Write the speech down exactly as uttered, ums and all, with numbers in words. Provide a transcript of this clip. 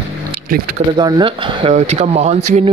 Lift කරගන්න ටිකක් මහන්සි වෙන්න.